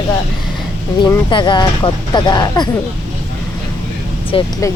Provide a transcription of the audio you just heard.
వింతగా కొత్తగా చెట్లు.